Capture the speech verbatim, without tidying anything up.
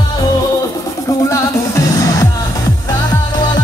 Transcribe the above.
כולנו בשמחה.